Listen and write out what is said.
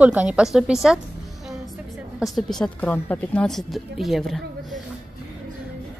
Сколько они? По 150? 150. По 150 крон, по 15 евро.